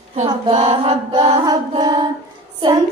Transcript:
ಹಬ್ಬ ಹಬ್ಬ ಹಬ್ಬ.